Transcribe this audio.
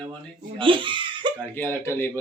মানে কালকে আর একটা লেবার।